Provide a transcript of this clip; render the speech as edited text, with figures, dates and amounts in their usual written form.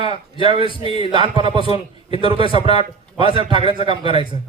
ज्यावेळेस मी लहानपणापासून हिंदुहृदय सम्राट बाळासाहेब ठाकरेंचं काम करायचं.